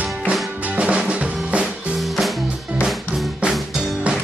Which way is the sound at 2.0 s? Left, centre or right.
Centre.